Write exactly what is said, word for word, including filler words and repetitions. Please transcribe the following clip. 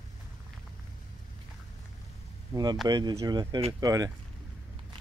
Labai didžiulė teritorija.